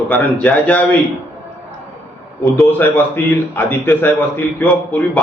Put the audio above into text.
कारण ज्या ज्यावेळी उद्धव साहेब असतील, आदित्य साहेब असतील किंवा पूर्वी.